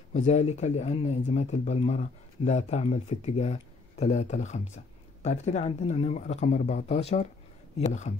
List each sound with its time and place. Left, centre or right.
0.1 s speech: left